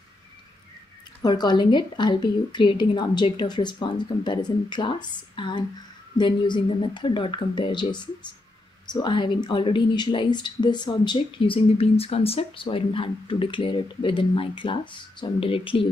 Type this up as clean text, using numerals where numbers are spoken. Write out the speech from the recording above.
For calling it, I'll be creating an object of response comparison class and then using the method .compareJSONs. So I have already initialized this object using the beans concept, so I don't have to declare it within my class. So I'm directly